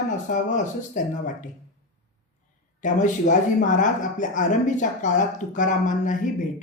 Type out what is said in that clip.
असावं असंच त्यांना वाटे. त्यामुळे शिवाजी महाराज आपल्या आरंभीच्या काळात तुकारामांनाही भेट.